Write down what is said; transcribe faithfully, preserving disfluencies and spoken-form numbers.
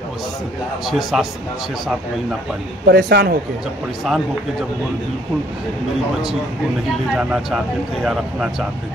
छः सात छः सात महीना पहले। परेशान होके, जब परेशान होके जब वो बिल्कुल मेरी बच्ची को नहीं ले जाना चाहते थे या रखना चाहते थे।